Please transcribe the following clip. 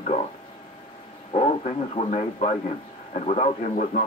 God. All things were made by him, and without him was not